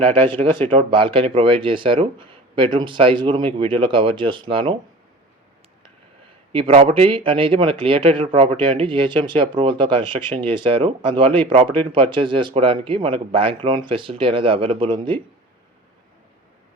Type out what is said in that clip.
అటాచ్డ్గా sit-out balcony provide చేశారు. Bedroom size కూడా మీకు వీడియోలో కవర్ చేస్తున్నాను. ఈ ప్రాపర్టీ అనేది మన clear title property అండి. జిహెచ్ఎంసీ అప్రూవల్తో కన్స్ట్రక్షన్ చేశారు. అందువల్ల ఈ ప్రాపర్టీని పర్చేస్ చేసుకోవడానికి మనకు bank loan facility అనేది అవైలబుల్ ఉంది.